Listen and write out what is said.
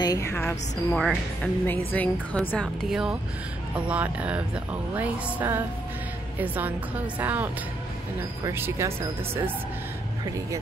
They have some more amazing closeout deal. A lot of the Olay stuff is on closeout. And of course, you guys know this is pretty good.